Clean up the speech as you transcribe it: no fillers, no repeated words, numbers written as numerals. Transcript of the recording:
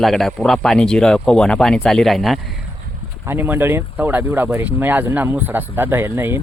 लागडा पुरा पाणी जिरं कवना पाणी चाली राही ना. आणि मंडळी, तवडा बिवडा भरीस मग अजून ना मुसडा सुद्धा दहेल नाही.